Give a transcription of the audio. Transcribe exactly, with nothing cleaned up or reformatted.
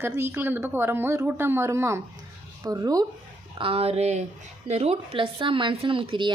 ஈக்குவலுக்கு இந்த பக்கம் வரும்போது ரூட்டாக மாறுமா? இப்போ ரூட் ஆறு. இந்த ரூட் ப்ளஸ்ஸாக மைனஸாக நமக்கு தெரியாது.